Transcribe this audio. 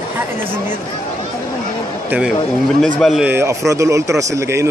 الحق لازم يرجع. تمام. وبالنسبة لافراد الالتراس اللي جايين.